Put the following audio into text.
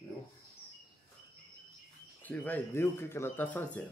Viu? Você vai ver o que que ela tá fazendo.